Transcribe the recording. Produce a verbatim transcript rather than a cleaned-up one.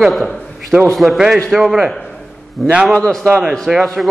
Ще ослепее и ще умре. Няма да стане. Сега ще го